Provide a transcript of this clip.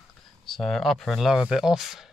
So upper and lower bit off.